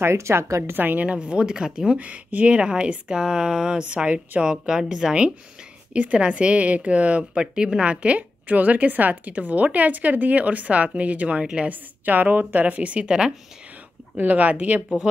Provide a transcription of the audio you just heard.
Side चाक का design है ना वो दिखाती हूँ। ये रहा इसका साइड चौक का डिज़ाइन। इस तरह से एक पट्टी बना के ट्राउज़र के साथ की तो वो अटैच कर दी है और साथ में ये जॉइंट लेस चारों तरफ इसी तरह लगा दी है। बहुत।